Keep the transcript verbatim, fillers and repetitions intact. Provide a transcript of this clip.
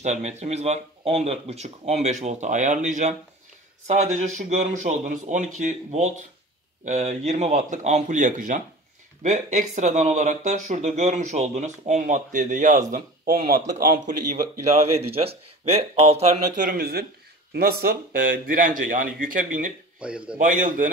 Metremiz var. on dört buçuk on beş volta ayarlayacağım. Sadece şu görmüş olduğunuz on iki volt yirmi wattlık ampul yakacağım. Ve ekstradan olarak da şurada görmüş olduğunuz on watt diye de yazdım. on wattlık ampulü ilave edeceğiz. Ve alternatörümüzün nasıl e, dirence, yani yüke binip Bayıldığını. bayıldığını.